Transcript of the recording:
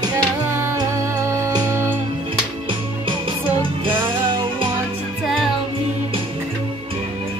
No. So girl, won't you tell me?